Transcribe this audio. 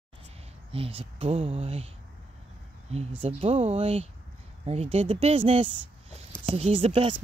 There's a boy. He's a boy. Already did the business. So he's the best.